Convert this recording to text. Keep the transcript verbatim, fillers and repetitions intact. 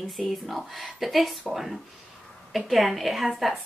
Seasonal. But this one, again, it has that